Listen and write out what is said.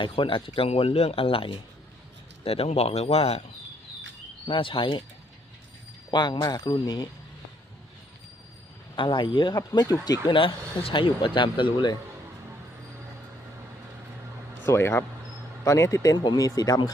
ายคนอาจจะกังวลเรื่องอะไหล่ แต่ต้องบอกเลยว่า น่าใช้ กว้างมากรุ่นนี้ อะไหล่เยอะครับ ไม่จุกจิกด้วยนะ ถ้าใช้อยู่ประจำจะรู้เลย สวยครับ ตอนนี้ที่เต็นท์ผมมีสีดำ